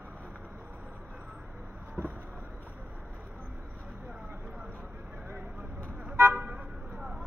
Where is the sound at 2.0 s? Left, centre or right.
Right.